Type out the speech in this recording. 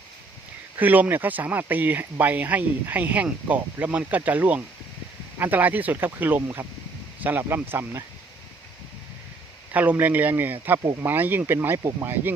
คือลมเนี่ยเขาสามารถตีใบให้แห้งกรอบแล้วมันก็จะร่วง อันตรายที่สุดครับคือลมครับสำหรับล่ำซำนะ ถ้าลมแรงๆเนี่ย ถ้าปลูกไม้ยิ่งเป็นไม้ปลูกใหม่ยิ่ง